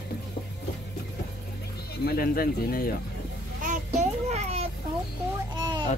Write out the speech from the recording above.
Mới đến danh gì này rồi?